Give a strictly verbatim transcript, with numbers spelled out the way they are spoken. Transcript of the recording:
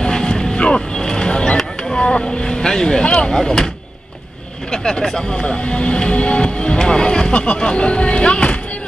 看有没？